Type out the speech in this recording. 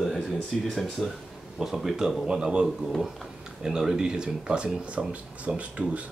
As you can see, this hamster was operated about 1 hour ago and already has been passing some stools.